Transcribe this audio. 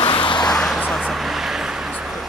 That's not something you can just put.